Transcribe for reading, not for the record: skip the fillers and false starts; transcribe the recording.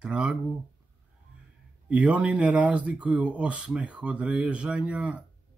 Tragu i oni ne razlikuju osmeh od režanja.